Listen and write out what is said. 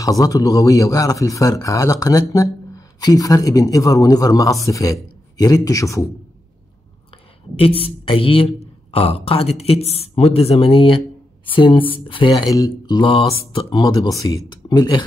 الملاحظات اللغوية واعرف الفرق على قناتنا، في الفرق بين ever و never مع الصفات، يا ريت تشوفوه. It's a year، قاعدة it's مدة زمنية، since فاعل، last ماضي بسيط. من الآخر.